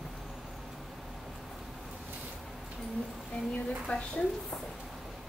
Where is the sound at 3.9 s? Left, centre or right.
Left.